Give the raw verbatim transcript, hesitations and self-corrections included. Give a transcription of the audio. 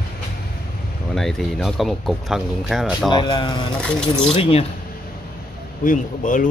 Còn cái này thì nó có một cục thân cũng khá là to. Đây là nó cái lúa rinh nha, nguyên một cái bờ.